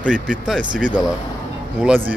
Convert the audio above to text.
Pripita, jesi videla? Ulazi.